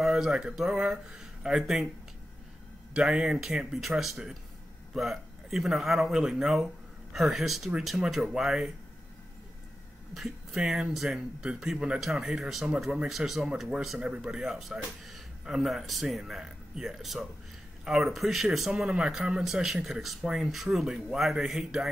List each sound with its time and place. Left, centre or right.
0.0 s speech: centre
2.9 s speech: centre
10.1 s speech: centre